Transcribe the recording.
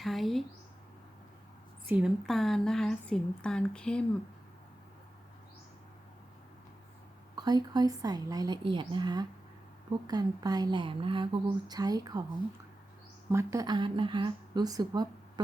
ช้ สีน้ำตาลนะคะ สีน้ำตาลเข้ม ค่อยๆใส่รายละเอียดนะคะ พวกกันปลายแหลมนะคะครูใช้ของ Master Art นะคะ รู้สึกว่า